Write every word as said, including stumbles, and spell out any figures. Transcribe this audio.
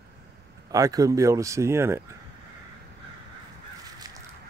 I couldn't be able to see in it.